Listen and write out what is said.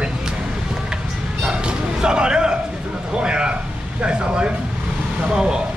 300了，10块尔啦，这是300了，300无？